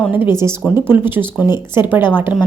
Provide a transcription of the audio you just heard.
ఉన్నది వేసేసుకోండి. పులుపు చూసుకొని సరిపడా వాటర్.